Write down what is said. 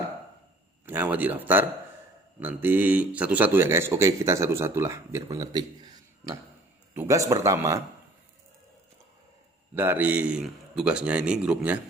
Ya, wajib daftar. Nanti satu-satu ya guys. Oke, kita satu-satu lah biar mengerti. Nah, tugas pertama dari tugasnya ini grupnya.